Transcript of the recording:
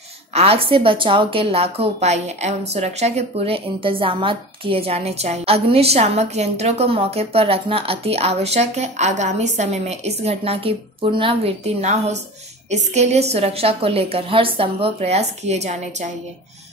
आग से बचाव के लाखों उपाय हैं एवं सुरक्षा के पूरे इंतजामात किए जाने चाहिए। अग्निशामक यंत्रों को मौके पर रखना अति आवश्यक है। आगामी समय में इस घटना की पुनरावृत्ति न हो, इसके लिए सुरक्षा को लेकर हर संभव प्रयास किए जाने चाहिए।